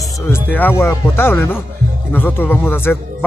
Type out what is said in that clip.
Agua potable, ¿no? Y nosotros vamos a hacer.